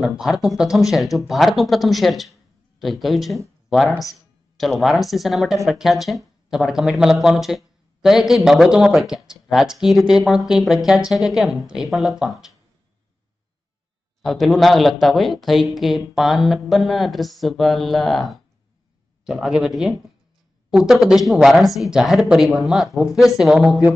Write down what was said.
ભારતનું પ્રથમ શહેર, જો ભારતનું પ્રથમ શહેર છે તો એ કયું છે? વારાણસી. ચલો, વારાણસી શેના માટે પ્રખ્યાત છે? તમારે કમેન્ટમાં લખવાનું છે. કઈ કઈ બાબતોમાં પ્રખ્યાત છે, રાજકીય રીતે પણ કઈ પ્રખ્યાત છે કે કેમ, તો એ પણ લખવાનું છે. હવે પેલું ના લખતા હોય, ખઈ કે પાન બનારસ વાલા. ચલો આગે વધીએ. ઉત્તર પ્રદેશનું વારાણસી જાહેર પરિવહનમાં રોપવે સેવાઓનો ઉપયોગ.